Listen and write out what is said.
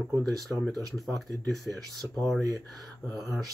Kundër Islamit është në fakt i dyfishtë. Së pari është.